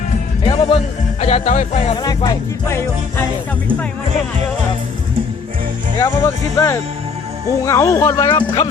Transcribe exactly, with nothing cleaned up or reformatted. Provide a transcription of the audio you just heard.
นี่ครับมาเบิ่งอาจารย์เต๋าไฟครับไฟ คิดไฟอยู่ไอ้จำมิไฟมาได้ไง นี่ครับมาเบิ่งซิไฟ ปูเหงาคนไปครับคำ